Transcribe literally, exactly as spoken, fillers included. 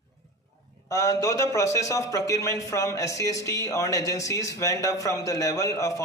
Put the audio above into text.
Uh, though the process of procurement from S C S T owned agencies went up from the level of